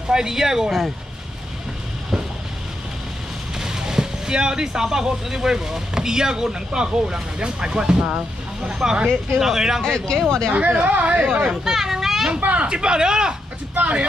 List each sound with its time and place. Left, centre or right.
0.1 s speech: centre
0.7 s speech: centre
3.5 s speech: centre
9.8 s speech: centre
10.5 s speech: right
11.6 s a sound: centre
12.4 s speech: right
12.6 s speech: right
13.7 s speech: right